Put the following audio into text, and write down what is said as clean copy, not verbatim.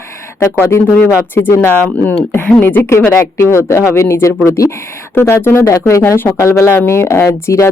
তা কদিন ধরে ভাবছি যে না, নিজেকে এবার অ্যাক্টিভ হতে হবে নিজের প্রতি। তো তার জন্য দেখো এখানে সকালবেলা আমি জিরা।